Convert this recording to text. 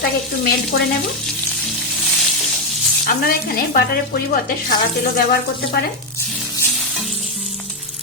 তাকে একটু মেল্ট করে নেব। আপনারা এখানে বাটারের পরিবর্তে সাদা তেলও ব্যবহার করতে পারেন।